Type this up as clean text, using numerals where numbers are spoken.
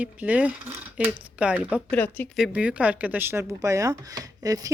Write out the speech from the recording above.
İple, evet galiba pratik ve büyük arkadaşlar bu bayağı.